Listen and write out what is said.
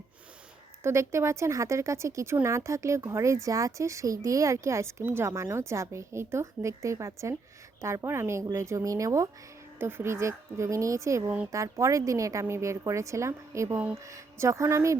তো দেখতে পাচ্ছেন হাতের কাছে কিছু না থাকলে ঘরে যা আছে সেই দিয়েই আর কি আইসক্রিম জমানো যাবে। এই তো দেখতেই পাচ্ছেন। তারপর আমি এগুলো জমিয়ে নেব। তো ফ্রিজে জমিয়ে নিয়েছি এবং তার পরের দিনে এটা আমি বের করেছিলাম। এবং যখন আমি